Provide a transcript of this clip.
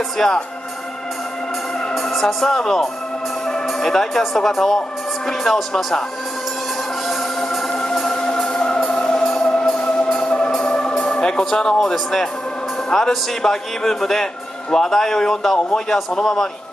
スやサスアームのダイキャスト型を作り直しました。こちらの方ですね、RC バギーブームで話題を呼んだ思い出はそのままに。